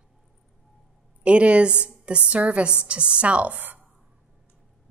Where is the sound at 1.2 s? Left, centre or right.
Right.